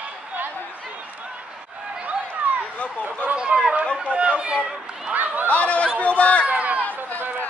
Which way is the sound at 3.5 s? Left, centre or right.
Right.